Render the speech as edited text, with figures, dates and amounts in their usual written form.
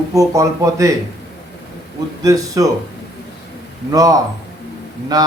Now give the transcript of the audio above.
উপকল্পতে উদ্দেশ্য ন না।